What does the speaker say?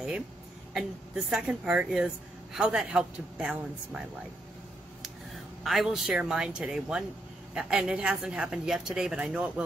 And the second part is how that helped to balance my life. I will share mine today. One, and it hasn't happened yet today, but I know it will.